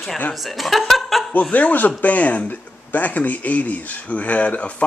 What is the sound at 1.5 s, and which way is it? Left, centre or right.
Speech, left.